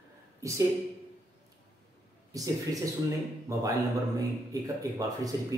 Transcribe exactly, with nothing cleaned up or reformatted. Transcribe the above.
इसे इसे फिर से सुन लें। मोबाइल नंबर में एक एक बार फिर से रिपीट।